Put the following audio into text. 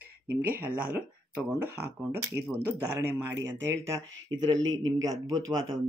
ನಿಮಗೆ ಎಲ್ಲಾದರೂ ತೊಗೊಂಡು ಹಾಕ್ಕೊಂಡು ಇದು ಒಂದು ಧಾರಣೆ ಮಾಡಿ ಅಂತ ಹೇಳ್ತಾ, ಇದರಲ್ಲಿ ನಿಮಗೆ ಅದ್ಭುತವಾದ ಒಂದು.